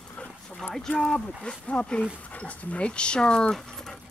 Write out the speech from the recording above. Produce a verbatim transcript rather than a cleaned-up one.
So my job with this puppy is to make sure